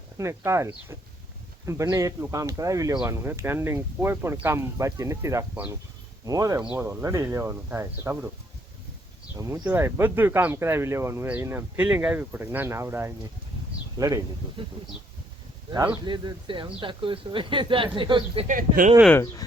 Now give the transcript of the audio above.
અને કાલ બને એટલું કામ કરાવી લેવાનું છે. પેન્ડિંગ કોઈ પણ કામ બાકી નથી રાખવાનું. મોરે મોરો લડી લેવાનું થાય છે કાબરું. હું કહેવાય બધું કામ કરાવી લેવાનું છે. એને આમ ફિલિંગ આવી પડે કે ના ના, આવડા એને લડી લીધું છે ટૂંકમાં. ચાલો. લીધું જ છે, અમથા ખુશ હોય જાતી વખતે.